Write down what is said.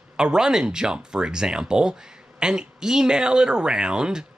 a run and jump, for example, and email it around.